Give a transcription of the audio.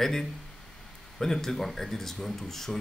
Edit. When you click on edit, it's going to show